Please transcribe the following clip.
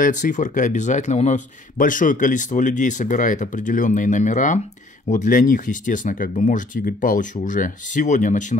Циферка обязательно. У нас большое количество людей собирает определенные номера. Вот для них, естественно, как бы можете Игорь Павловичу уже сегодня начинать.